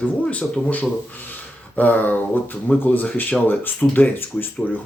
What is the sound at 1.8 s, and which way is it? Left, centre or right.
Speech, left.